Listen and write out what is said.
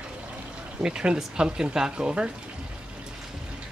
Let me turn this pumpkin back over.